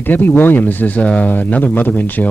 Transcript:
Debbie Williams is another mother in jail.